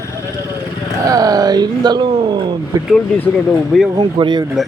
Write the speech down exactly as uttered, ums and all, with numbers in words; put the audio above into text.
இருந்தாலும் பெட்ரோல் டீசலோட உபயோகம் குறையவில்லை.